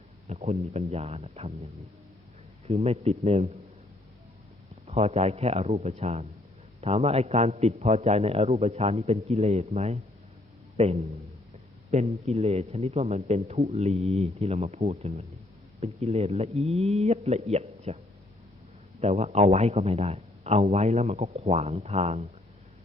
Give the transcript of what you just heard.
คนมีปัญญานะทำอย่างนี้ คือไม่ติดใน พอใจแค่อรูปฌาน ถามว่าไอ้การติดพอใจในอรูปฌานนี้เป็นกิเลสไหม เป็นกิเลสชนิดว่ามันเป็นธุลีที่เรามาพูดกันวันนี้ เป็นกิเลสละเอียดละเอียดจ้ะ แต่ว่าเอาไว้ก็ไม่ได้ เอาไว้แล้วมันก็ขวางทาง